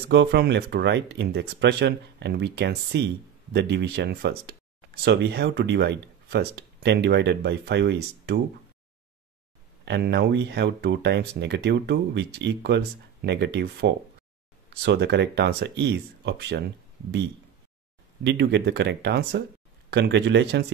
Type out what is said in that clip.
Let's go from left to right in the expression and we can see the division first. So we have to divide first. 10 divided by 5 is 2. And now we have 2 times negative 2, which equals negative 4. So the correct answer is option B. Did you get the correct answer? Congratulations.